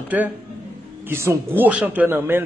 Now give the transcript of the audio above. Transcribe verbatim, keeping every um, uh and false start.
Ki son gwo chantè nan men.